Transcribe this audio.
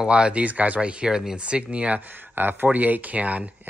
A lot of these guys right here in the Insignia 48 can.